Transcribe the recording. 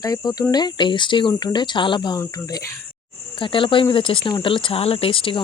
అయిపోతుండే, టేస్టీగా ఉంటుండే, చాలా బాగుంటుండే. కట్టెల పొయ్యి మీద చేసిన వంటలు చాలా టేస్టీగా.